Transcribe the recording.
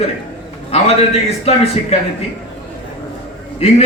আমাদের যে ইসলামী শিক্ষানীতি, ইংরেজি।